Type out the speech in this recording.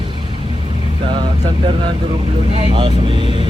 Sa San Fernando Romblon. Ah, sa may.